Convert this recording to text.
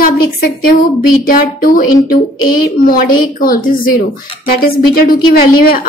आप लिख सकते हो beta 2 into A mod A equal to 0, that is beta 2 की वैल्यू है।